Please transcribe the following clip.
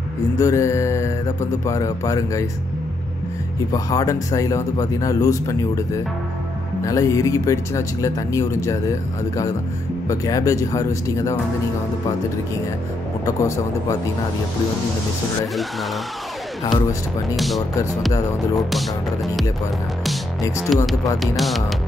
இந்த ஒரு இதை வந்து பாருங்க கைஸ். இப்போ ஹார்ட் அண்ட் சாயில வந்து பார்த்தீங்கன்னா லூஸ் பண்ணி விடுது. நல்லா இறுகி போயிடுச்சுன்னா வச்சுங்களேன், தண்ணி உறிஞ்சாது. அதுக்காக தான் இப்போ கேபேஜ் ஹார்வெஸ்டிங்கை தான் வந்து நீங்கள் வந்து பார்த்துட்ருக்கீங்க. முட்டைக்கோஸை வந்து பார்த்தீங்கன்னா அது எப்படி வந்து இந்த மிஷினோட ஹெல்ப்னாலும் ஹார்வெஸ்ட் பண்ணி இந்த ஒர்க்கர்ஸ் வந்து அதை வந்து லோட் பண்ணுறாங்கன்றதை நீங்களே பாருங்கள். நெக்ஸ்ட்டு வந்து பார்த்தீங்கன்னா.